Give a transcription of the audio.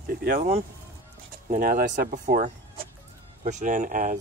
Take the other one, and then as I said before, push it in as